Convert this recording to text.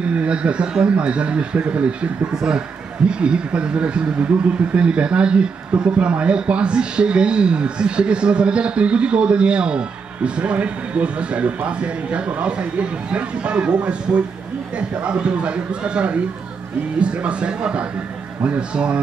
O adversário corre mais. Janeias pega pela esquerda, tocou para Rick, Rick faz a jogada em cima do Dudu, Dudu tem liberdade, tocou para Mael, quase chega, hein? Se chega esse lançamento era perigo de gol, Daniel. Extremamente perigoso, né, Célio? O passe era em diagonal, sairia de frente para o gol, mas foi interpelado pelo zagueiro dos Cacharari e Extrema segue no ataque. Olha só.